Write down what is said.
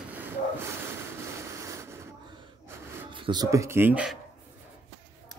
Fica super quente.